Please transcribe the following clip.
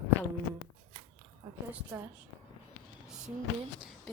Bakalım. Arkadaşlar, şimdi.